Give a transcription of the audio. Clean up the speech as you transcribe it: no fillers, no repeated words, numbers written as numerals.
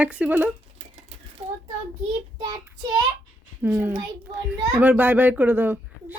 রাখছি বলো। কত গিফট আছে। সবাই বলো। এবার বাই বাই করে দাও।